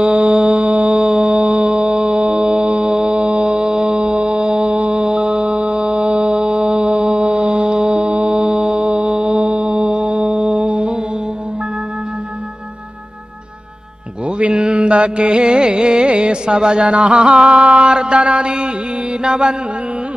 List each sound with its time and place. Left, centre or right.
0.0 s music: right
0.3 s music: right
0.9 s music: right
4.0 s music: right
7.9 s music: right
8.4 s music: right
14.5 s music: right
17.9 s music: right
19.2 s mantra: right